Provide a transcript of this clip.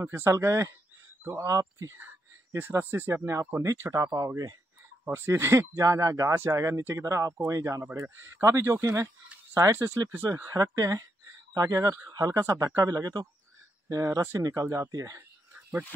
फिसल गए तो आप इस रस्सी से अपने आप को नहीं छुटा पाओगे और सीधे जहाँ जहाँ घास जाएगा नीचे की तरफ आपको वहीं जाना पड़ेगा। काफ़ी जोखिम है, साइड से इसलिए फिसल रखते हैं ताकि अगर हल्का सा धक्का भी लगे तो रस्सी निकल जाती है। बट।